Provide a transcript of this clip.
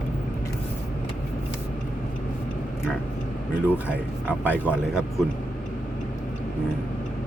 ไม่รู้ใคร เอาไปก่อนเลยครับคุณ